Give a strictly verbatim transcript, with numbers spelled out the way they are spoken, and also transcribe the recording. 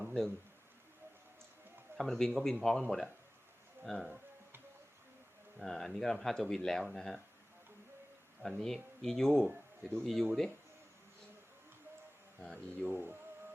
นิดนึง ถ้ามัน win ก็ win พร้อมกันหมดอ่ะ อ่า อ่า อันนี้ก็ทำท่าจะ win แล้วนะฮะ อันนี้ E U เดี๋ยวดู E U ดิ อ่า E U.